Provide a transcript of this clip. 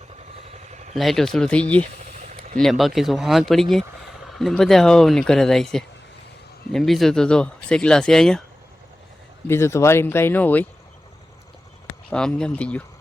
લાઇટો શરૂ થઈ ગઈ ને બાકી તો હાથ પડી ગઈ ને બધા હવાની ઘરે જાય છે. ને બીજું તો જો શેકલા છે અહીંયા, બીજું તો વાડીમાં કાંઈ ન હોય. તો આમ કેમ થઈ ગયું?